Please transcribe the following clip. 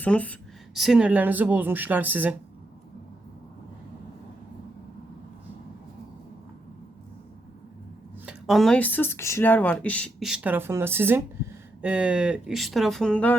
Sinirlerinizi bozmuşlar sizin. Anlayışsız kişiler var iş tarafında sizin. İş tarafında.